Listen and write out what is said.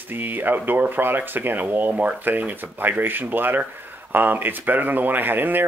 The outdoor products, again, a Walmart thing. It's a hydration bladder. It's better than the one I had in there.